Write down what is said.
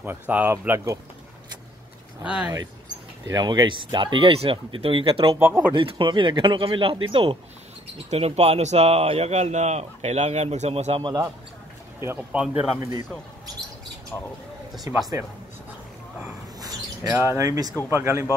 Sa vlog ko. Hi. Alright. Tingnan mo guys, dati guys, ito yung katropa ko. Dito kami, nagano kami lahat dito. Ito nagpaano sa Yakal na kailangan magsama-sama lahat. Pinaka-founder namin dito. Oo, ito si Master. Kaya namimiss ko pag halimbawa.